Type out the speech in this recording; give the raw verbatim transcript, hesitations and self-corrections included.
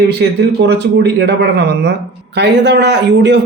വിഷയത്തിൽ കുറച്ചുകൂടി ഇടപെടണമെന്ന്. കഴിഞ്ഞ തവണ U D F.